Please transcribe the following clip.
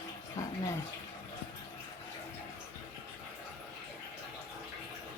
Anai.